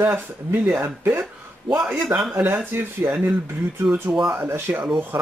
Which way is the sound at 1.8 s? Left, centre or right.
Centre.